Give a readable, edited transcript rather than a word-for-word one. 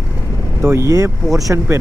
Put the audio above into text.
तो ये पोर्शन पे।